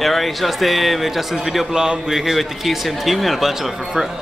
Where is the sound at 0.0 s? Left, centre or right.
Centre.